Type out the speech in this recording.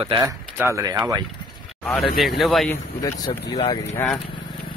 पता है चल रहे हैं भाई। और देख लो भाई उधर सब्जी लाग रही है।